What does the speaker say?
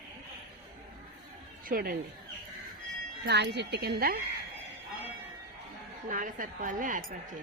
చూడండి, రాగి చెట్టు కింద నాగసర్పాలని ఏర్పాటు చేశారు.